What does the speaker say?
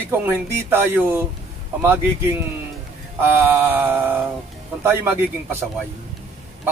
Kung hindi tayo magiging, kung tayo magiging pasaway,